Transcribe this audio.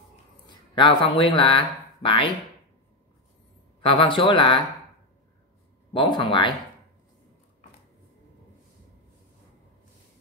Rồi phần nguyên là 7, phần phân số là 4/7.